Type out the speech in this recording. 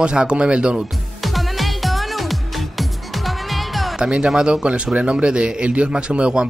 A Cómeme el Donut, también llamado con el sobrenombre de el dios máximo de One.